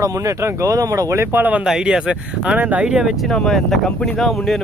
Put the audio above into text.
முன்னேற்றம் கௌதமோட உழைப்பால் வந்த ஐடியாஸ். ஆனால் இந்த ஐடியா வச்சு நம்ம இந்த கம்பெனி தான் முன்னேறணும்.